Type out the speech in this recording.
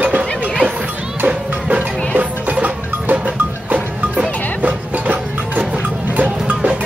There he is. There he is. See him?